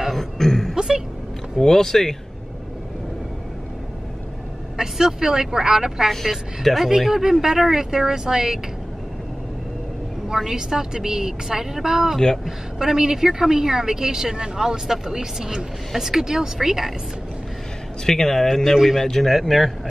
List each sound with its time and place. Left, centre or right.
0.1 s a sound: centre
0.7 s a sound: centre
1.6 s speech: centre
4.7 s a woman's voice: centre
6.7 s speech: centre
7.0 s a woman's voice: centre
7.7 s a woman's voice: centre
10.3 s a woman's voice: centre
18.0 s speech: centre
18.9 s speech: centre
19.2 s speech: centre